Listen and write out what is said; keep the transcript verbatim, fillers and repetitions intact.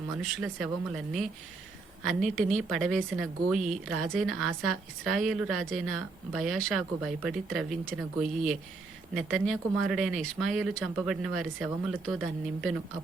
మనుష్యుల శవములన్నీ అన్నిటినీ పడవేసిన గోయి రాజైన ఆసా ఇశ్రాయేలు రాజైన బయషాకు భయపడి త్రవ్వించిన గొయ్యియే. నెతన్యా కుమారుడైన ఇష్మాయేలు చంపబడిన వారి శవములతో దాన్ని నింపెను.